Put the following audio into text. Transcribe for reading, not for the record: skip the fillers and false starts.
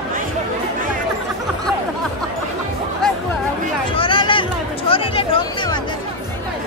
छोरीले ढोक्ने भन्दैछ।